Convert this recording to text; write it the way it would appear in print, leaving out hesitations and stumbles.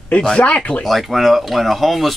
Exactly. Like when a homeless